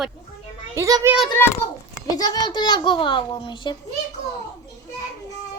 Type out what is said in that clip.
Widzowie, odlagowało mi się. Niko, internet.